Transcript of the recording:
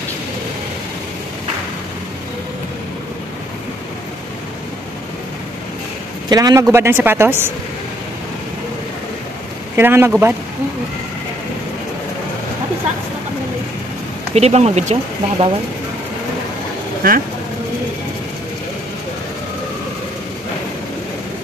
Kailangan maghubad ng sapatos? Kailangan maghubad? Pati socks na kami. Pwede bang mag-video? Baka bawal. Ha?